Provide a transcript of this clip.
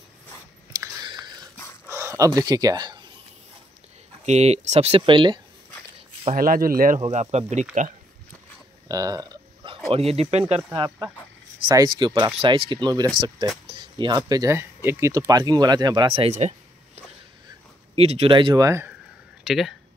अब देखिए क्या है कि सबसे पहले पहला जो लेयर होगा आपका ब्रिक का, और ये डिपेंड करता है आपका साइज़ के ऊपर, आप साइज़ कितना भी रख सकते हैं। यहाँ पे जो है एक ये तो पार्किंग वाला जो है बड़ा साइज़ है, ईंट जुड़ाई जो हुआ है, ठीक है।